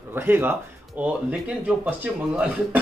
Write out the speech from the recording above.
रहेगा। और लेकिन जो पश्चिम बंगाल।